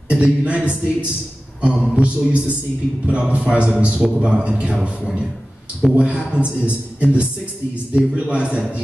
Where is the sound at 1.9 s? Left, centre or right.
Right.